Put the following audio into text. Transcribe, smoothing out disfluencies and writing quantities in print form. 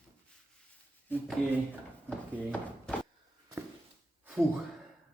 Окей. Фух.